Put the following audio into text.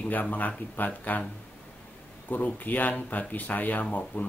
Hingga mengakibatkan kerugian bagi saya maupun